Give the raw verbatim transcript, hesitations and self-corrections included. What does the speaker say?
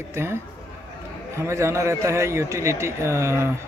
देखते हैं, हमें जाना रहता है यूटिलिटी।